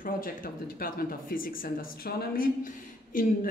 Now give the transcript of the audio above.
Project of the Department of Physics and Astronomy. In